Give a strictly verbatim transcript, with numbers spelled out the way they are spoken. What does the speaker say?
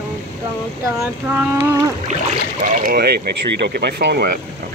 Oh, hey, make sure you don't get my phone wet.